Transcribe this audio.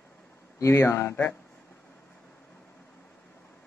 TV കാണാനായിട്ട്.